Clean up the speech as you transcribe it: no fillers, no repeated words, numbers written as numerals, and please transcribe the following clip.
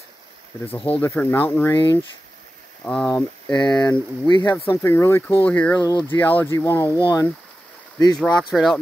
It is a whole different mountain range. And we have something really cool here, a little Geology 101. These rocks right out